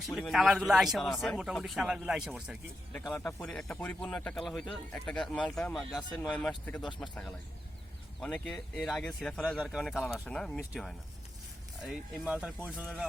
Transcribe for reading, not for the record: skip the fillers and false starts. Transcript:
Colour গুলো আইসা পড়ছে, মোটামুটি কালার গুলো আইসা পড়ছে আর কি। এটা কালারটা একটা পরিপূর্ণ একটা কালার হইতে একটা মালটা গাছের 9 মাস থেকে 10 মাস থাকা লাগে। অনেকে এর আগে ছিঁড়ে ফেলায়, যার কারণে কালার আসে না, মিষ্টি হয় না। এই মালটার পরিচর্যাটা।